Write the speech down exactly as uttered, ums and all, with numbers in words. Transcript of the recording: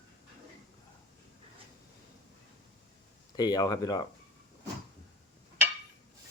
เทเอาครับพี่น้อง